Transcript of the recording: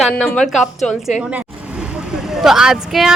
4 নম্বর cup চলছে। তো আজকে।